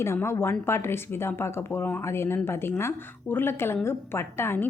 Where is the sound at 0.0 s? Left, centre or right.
Left.